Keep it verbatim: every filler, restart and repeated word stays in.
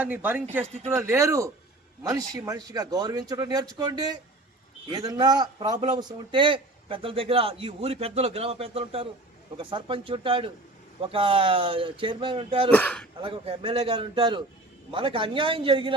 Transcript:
భరించే స్థితిలో లేరు. మనిషి మనిషిగా గౌరవించడం నేర్చుకోండి. ఏదన్నా ప్రాబ్లమ్స్ ఉంటే పెద్దల దగ్గర, ఈ ఊరి పెద్దలు, గ్రామ పెద్దలు ఉంటారు, ఒక సర్పంచ్ ఉంటాడు, ఒక చైర్మన్ ఉంటారు, అలాగే ఒక ఎమ్మెల్యే గారు ఉంటారు. మనకు అన్యాయం జరిగిన.